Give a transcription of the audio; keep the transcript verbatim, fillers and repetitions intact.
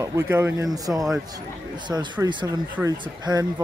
We're going inside. It says three seven three to Penn.